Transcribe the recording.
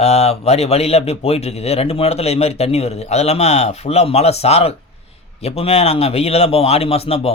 வழியில் அப்படியே போயிட்டுருக்குது. 2-3 இடத்துல இது மாதிரி தண்ணி வருது. அது இல்லாமல் ஃபுல்லாக மழை சாரல். எப்போவுமே நாங்கள் வெயிலில் தான் போவோம், ஆடி மாதம் தான் போவோம்.